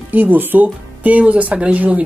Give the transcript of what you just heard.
e gostou, temos essa grande novidade.